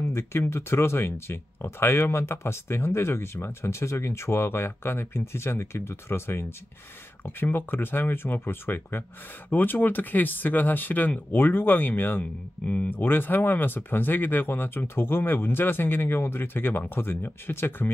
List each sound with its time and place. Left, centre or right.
0.1 s speech: left